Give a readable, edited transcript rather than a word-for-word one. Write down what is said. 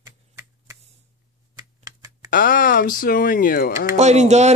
Ah, I'm suing you. Oh. Biting.